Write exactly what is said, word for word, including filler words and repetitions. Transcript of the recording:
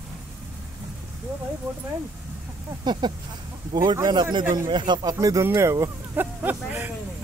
क्यों भाई boatman? Boatman अपने धुन में, अपनी धुन में है वो।